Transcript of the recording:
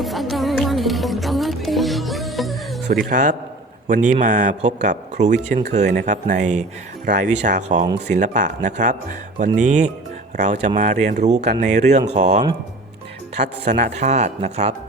If I don't want it, I can don't like this. สวัสดีครับ วันนี้มาพบกับครูวิกเช่นเคยนะครับ ในรายวิชาของศิลปะนะครับ วันนี้เราจะมาเรียนรู้กันในเรื่องของ ทัศนธาตุนะครับ